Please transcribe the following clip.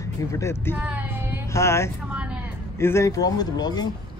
ഇവിടെ എത്തി. Hi. Is any problem with vlogging?